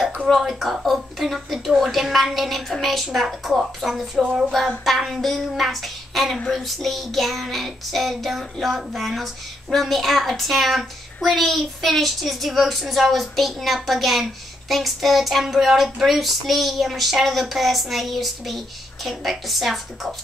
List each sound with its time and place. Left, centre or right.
0.4 s a child's voice: centre
4.2 s a sound: centre
4.5 s a child's voice: centre